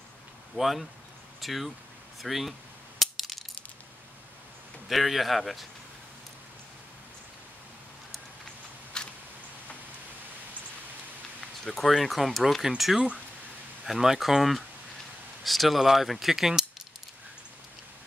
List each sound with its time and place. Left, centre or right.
0.6 s speech: centre
3.0 s coin: centre
4.8 s speech: centre
9.0 s a sound: centre
11.4 s speech: centre